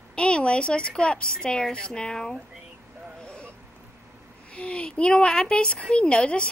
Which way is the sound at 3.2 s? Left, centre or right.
Centre.